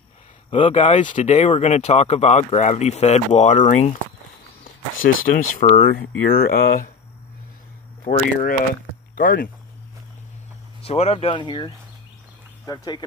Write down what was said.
Well guys, today we're going to talk about gravity-fed watering systems for your garden. So what I've done here is I've taken